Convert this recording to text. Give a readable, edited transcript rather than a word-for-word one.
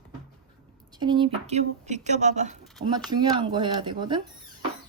채린이 비껴봐봐. 엄마 중요한 거 해야 되거든?